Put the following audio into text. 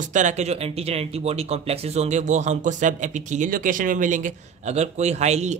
उस तरह के जो antigen antibody complexes होंगे वो हमको सब एपिथेलियल लोकेशन में मिलेंगे। अगर कोई हाईली